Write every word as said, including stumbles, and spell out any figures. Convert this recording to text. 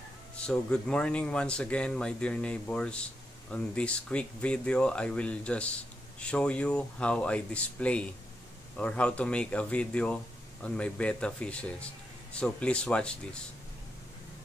So good morning once again, my dear neighbors. On this quick video, I will just show you how I display or how to make a video on my betta fishes. So please watch this.